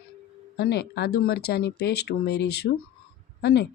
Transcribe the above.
અને આદુ મરચાંની પેસ્ટ ઉમેરીશું અને.